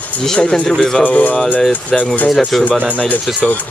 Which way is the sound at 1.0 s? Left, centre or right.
Left.